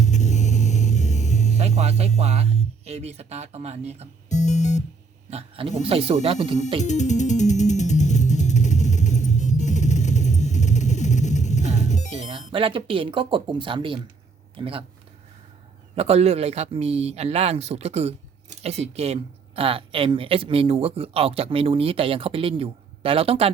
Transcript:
ซ้ายขวาซ้ายขวา A B start ประมาณนี้ครับ นะอันนี้ผมใส่สูตรนะมันถึงติด โอเคนะ เวลาจะเปลี่ยนก็กดปุ่มสามเหลี่ยม เห็นไหมครับ แล้วก็เลือกเลยครับ มีอันล่างสุดก็คือ exit game M S เมนูก็คือออกจากเมนูนี้แต่ยังเข้าไปเล่นอยู่ แต่เราต้องการ